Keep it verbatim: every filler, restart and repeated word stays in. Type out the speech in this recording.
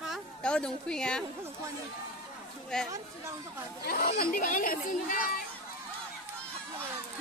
Daw dongkuinga.